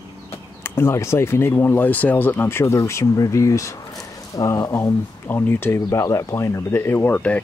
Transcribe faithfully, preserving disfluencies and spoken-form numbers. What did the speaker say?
And like I say, if you need one, Lowe's sells it, and I'm sure there's some reviews uh, on, on YouTube about that planer, but it, it worked excellent.